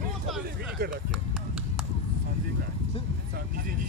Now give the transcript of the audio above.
次いくらだっけ？3000円ぐらい。